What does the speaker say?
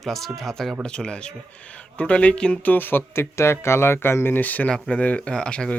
Plus কিন্তু হাতা কাপড়টা চলে আসবে। টোটালি কিন্তু প্রত্যেকটা কালার কম্বিনেশন আপনাদের আশা করি।